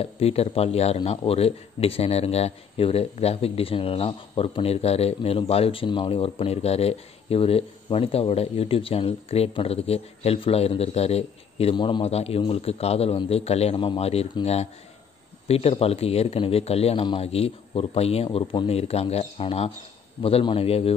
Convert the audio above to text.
Peter பால் யாருன்னா ஒரு டிசைனருங்க. இவர் கிராஃபிக் டிசைனர்லாம் ஒர்க் பண்ணியிருக்காரு. மேலும் பாலிவுட் சினிமாவிலையும் ஒர்க் பண்ணியிருக்காரு. இவர் வனிதாவோட YouTube channel create பண்ணுறதுக்கு ஹெல்ப்ஃபுல்லாக இருந்திருக்காரு. இது மூலமாக தான் இவங்களுக்கு காதல் வந்து கல்யாணமாக மாறி இருக்குங்க. பீட்டர் பாலுக்கு ஏற்கனவே கல்யாணமாகி ஒரு பையன் ஒரு பொண்ணு இருக்காங்க. ஆனால் முதல் மனைவியாக.